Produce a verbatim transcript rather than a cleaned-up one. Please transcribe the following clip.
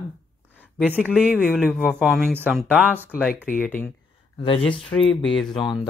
Basically, we will be performing some tasks like creating registry based on